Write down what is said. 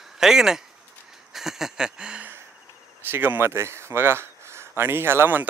आहे की नाही? अशी गंमत आहे बघा. आणि ह्याला म्हणतात.